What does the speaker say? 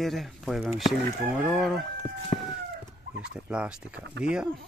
Poi abbiamo i semi di pomodoro, questa è plastica, via.